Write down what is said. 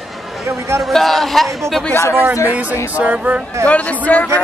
Yeah, we got a reserved table because of our amazing server. Go to the server.